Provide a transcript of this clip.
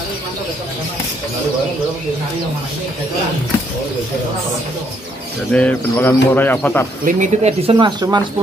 Ini penampakan murai avatar. Limited edition Mas, cuman 10.